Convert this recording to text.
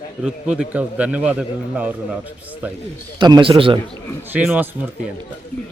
ಹೃತ್ಪೂರ್ವಕ ಧನ್ಯವಾದಗಳನ್ನು ಅವರನ್ನು ಅರ್ಪಿಸ್ತಾ ಇದ್ದೀನಿ. ತಮ್ಮ ಹೆಸರು ಸರ್? ಶ್ರೀನಿವಾಸ ಮೂರ್ತಿ ಅಂತ.